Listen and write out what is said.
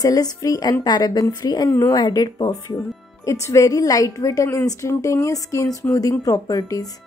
SLS free and paraben free and no added perfume. It's very lightweight and instantaneous skin smoothing properties.